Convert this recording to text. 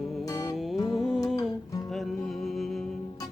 Kan.